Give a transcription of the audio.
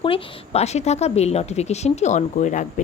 করে পাশে থাকা বেল নোটিফিকেশনটি অন করে রাখবেন।